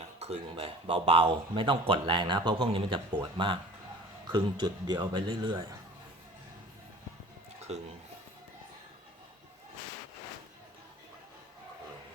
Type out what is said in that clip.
คลึงไปเบาๆ ไม่ต้องกดแรงนะ เพราะพวกนี้มันจะปวดมาก คลึงจุดเดียวไปเรื่อยๆ คลึง